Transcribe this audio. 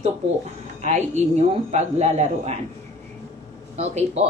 Ito po ay inyong paglalaruan. Okay po.